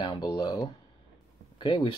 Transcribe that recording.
Down below. Okay, we've